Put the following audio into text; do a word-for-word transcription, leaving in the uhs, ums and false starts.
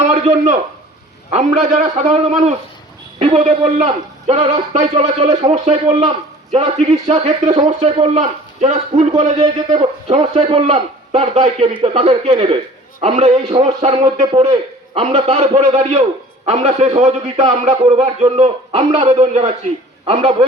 নেওয়ার জন্য আমরা যারা সাধারণ মানুষ বিপদে পড়লাম, যারা রাস্তায় চলাচলে সমস্যায় পড়লাম, যারা চিকিৎসা ক্ষেত্রে সমস্যায় পড়লাম, যারা স্কুল কলেজে যেতে সমস্যায় পড়লাম, তার দায় কে নিতে, তাদের কে নেবে? আমরা এই সমস্যার মধ্যে পড়ে আমরা তারপরে দাঁড়িয়েও আমরা সেই সহযোগিতা আমরা করবার জন্য আমরা আবেদন জানাচ্ছি। আমরা।